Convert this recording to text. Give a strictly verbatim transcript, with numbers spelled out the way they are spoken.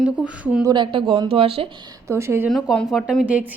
কিন্তু খুব সুন্দর একটা গন্ধ আসে, তো সেই জন্য কমফর্টটা আমি দেখছি।